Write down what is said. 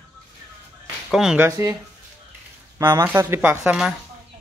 Kok enggak sih? Mama harus dipaksa mah.